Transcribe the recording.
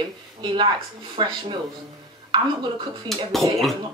He likes fresh meals. I'm not going to cook for you every day. Paul. It's not.